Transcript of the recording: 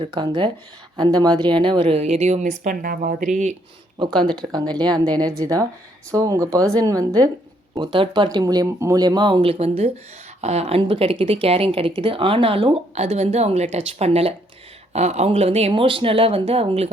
இருக்காங்க. அந்த மாதிரியான ஒரு எதையோ மிஸ் பண்ண மாதிரி உட்காந்துட்ருக்காங்க இல்லையா, அந்த எனர்ஜி தான். ஸோ உங்கள் பர்சன் வந்து தேர்ட் பார்ட்டி மூலியமாக அவங்களுக்கு வந்து அன்பு கிடைக்கிது, கேரிங் கிடைக்கிது. ஆனாலும் அது வந்து அவங்கள டச் பண்ணலை. அவங்கள வந்து எமோஷ்னலாக வந்து அவங்களுக்கு.